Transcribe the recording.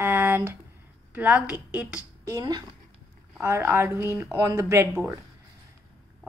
And plug it in our Arduino on the breadboard.